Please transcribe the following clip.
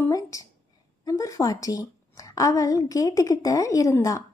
Number 40. அவள் கேட்டுக்கிட்ட இருந்தா.